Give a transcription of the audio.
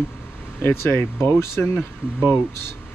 It's a Bosun Boats.